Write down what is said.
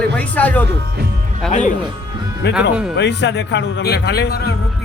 પૈસા જો તું. મિત્રો, પૈસા દેખાડું તમને ખાલી.